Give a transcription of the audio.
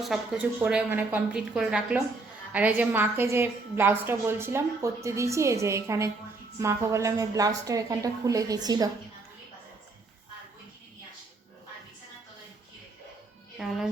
সব কিছু করে মানে কমপ্লিট করে রাখলো। আর এই যে মাকে যে ব্লাউজটা বলছিলাম করতে দিয়েছি, এই যে এখানে মাকে বললাম এই ব্লাউজটার এখানটা খুলে গেছিলো।